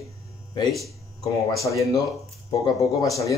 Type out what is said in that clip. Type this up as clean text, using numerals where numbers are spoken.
¿Veis? Cómo va saliendo, poco a poco va saliendo.